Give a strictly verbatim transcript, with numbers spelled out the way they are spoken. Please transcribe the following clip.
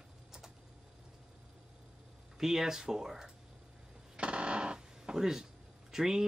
P S four. What is Dream?